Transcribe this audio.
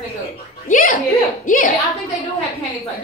Yeah. Yeah. I think they do have panties like.